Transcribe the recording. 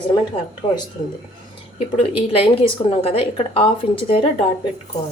Measurement కరెక్ట్గా వస్తుంది. ఇప్పుడు ఈ లైన్ గీసుకున్నాం కదా, ఇక్కడ హాఫ్ ఇంచ్ దగ్గర డాట్ పెట్టుకోవాలి.